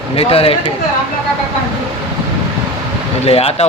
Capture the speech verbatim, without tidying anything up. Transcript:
Metre એટલે આ તો.